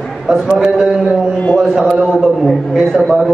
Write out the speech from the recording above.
Mas maganda yung bukal sa kalooban mo kaysa bago.